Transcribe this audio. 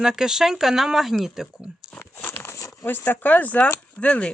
На кишенька на магнітику. Ось така за велику.